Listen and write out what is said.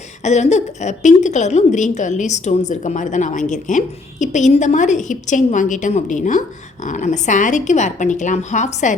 அதில் வந்து pink கலர்லையும் green கலர்லேயும் ஸ்டோன்ஸ் இருக்க மாதிரி தான் நான் வாங்கியிருக்கேன். இப்போ இந்த மாதிரி ஹிப் செயின் வாங்கிட்டோம் அப்படின்னா நம்ம சாரீக்கு வேர் பண்ணிக்கலாம். ஹாஃப் சாரீ.